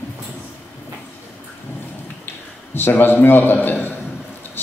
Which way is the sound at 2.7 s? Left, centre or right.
Left.